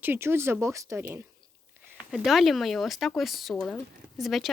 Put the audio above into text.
Чуть-чуть з обох сторін. Далі ми його ось так ось солимо. Звичайно.